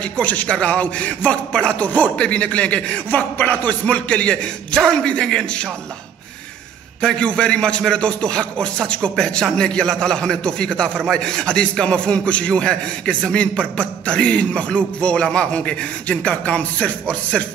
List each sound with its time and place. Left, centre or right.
0.2 s a man's voice: left
7.0 s a man's voice: centre